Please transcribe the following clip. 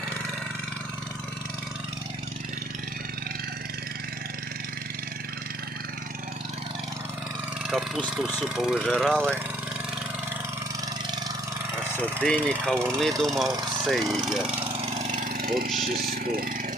Капусту всю повижирали. А дині, кавуни, думав, все їдять. От чисту.